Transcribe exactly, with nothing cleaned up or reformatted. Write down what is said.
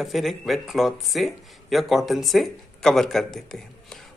फिर एक wait cloth से या कॉटन से कवर कर देते हैं।